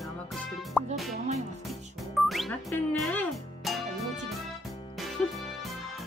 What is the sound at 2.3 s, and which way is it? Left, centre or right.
Music, centre.